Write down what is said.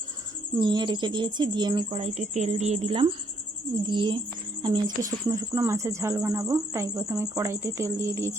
নিয়ে রেখে দিয়েছি। দিয়ে আমি কড়াইতে তেল দিয়ে দিলাম। দিয়ে আমি আজকে শুকনো শুকনো মাছের ঝাল বানাবো, তাই প্রথমে কড়াইতে তেল দিয়ে দিয়েছি।